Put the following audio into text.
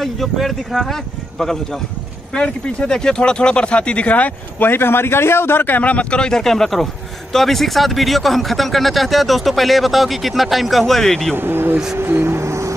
जो पेड़ दिख रहा है, बगल हो जाओ, पेड़ के पीछे देखिए थोड़ा थोड़ा बरसाती दिख रहा है, वहीं पे हमारी गाड़ी है। उधर कैमरा मत करो, इधर कैमरा करो। तो अब इसी के साथ वीडियो को हम खत्म करना चाहते हैं। दोस्तों पहले ये बताओ कि कितना टाइम का हुआ वीडियो।